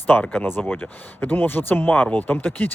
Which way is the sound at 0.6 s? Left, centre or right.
Left.